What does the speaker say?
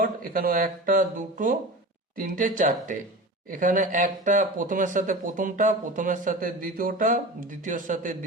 এখানেও একটা, দুটো, তিনটে, চারটে। এখানে একটা প্রথমের সাথে প্রথমটা, প্রথমের সাথে দ্বিতীয়টা, দ্বিতীয়র সাথে।